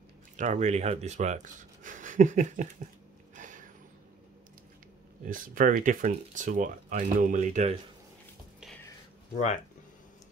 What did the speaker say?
I really hope this works. It's very different to what I normally do. Right.